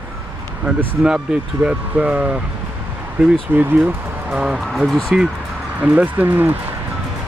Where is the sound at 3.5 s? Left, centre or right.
Right.